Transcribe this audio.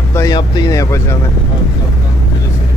Kaptan yaptı yine yapacağını. Kaptan.